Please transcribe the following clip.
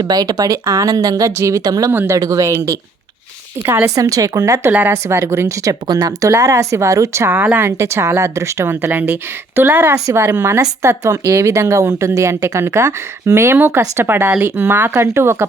బయటపడి ఆనందంగా జీవితంలో ముందడుగు వేయండి. ఇక ఆలస్యం చేయకుండా తులారాశి వారి గురించి చెప్పుకుందాం. తులారాశి వారు చాలా అంటే చాలా అదృష్టవంతులండి. తులారాశి వారి మనస్తత్వం ఏ విధంగా ఉంటుంది అంటే కనుక, మేము కష్టపడాలి, మాకంటూ ఒక